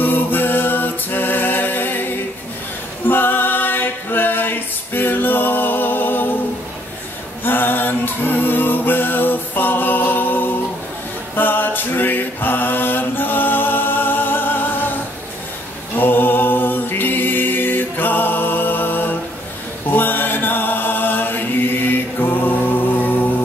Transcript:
Will take my place below, and who will follow the trepanner? Oh, dear God, when I go.